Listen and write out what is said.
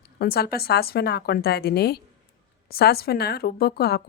ಒಂದು ಸ್ವಲ್ಪ ಸಾಸಿವೆನ ಹಾಕ್ಕೊಳ್ತಾ ಇದ್ದೀನಿ. ಸಾಸಿವೆನ ರುಬ್ಬಕ್ಕೂ.